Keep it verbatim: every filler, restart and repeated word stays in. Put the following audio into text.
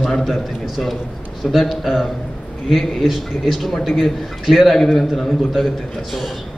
ಮಾಡ್ತಾ ಇರ್ತೀನಿ. So so that ಹೇ ಎಷ್ಟು ಎಷ್ಟು ಮಟ್ಟಿಗೆ ಕ್ಲಿಯರ್ ಆಗಿದೆ ಅಂತ ನನಗೆ ಗೊತ್ತಾಗುತ್ತೆ ಅಂತ. ಸೊ.